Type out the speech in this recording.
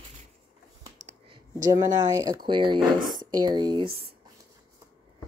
Gemini, Aquarius, Aries.